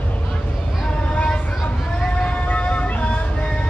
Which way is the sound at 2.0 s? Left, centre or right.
Centre.